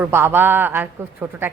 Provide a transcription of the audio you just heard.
ওর বাবা আর খুব ছোটটা।